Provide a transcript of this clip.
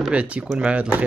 من بعد تيكون مع هاد الخيط.